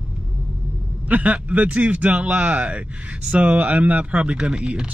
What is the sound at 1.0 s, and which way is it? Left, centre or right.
Speech, right.